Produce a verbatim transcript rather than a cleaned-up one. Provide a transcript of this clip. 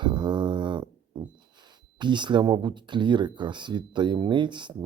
Е, Після, мабуть, "Клірика", "Світ таємниць".